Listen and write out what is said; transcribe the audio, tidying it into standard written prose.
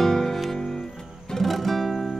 (no speech)